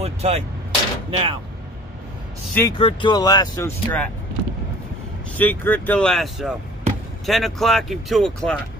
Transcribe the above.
It tight. Now, secret to a lasso strap. Secret to lasso. 10 o'clock and 2 o'clock.